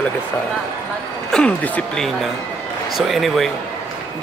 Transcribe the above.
Talaga sa disiplina. So anyway,